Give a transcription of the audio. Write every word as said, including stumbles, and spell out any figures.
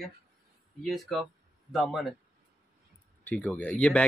ये इसका दामन है। ठीक हो गया। ये बैक।